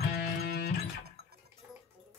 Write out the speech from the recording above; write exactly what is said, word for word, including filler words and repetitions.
(no speech)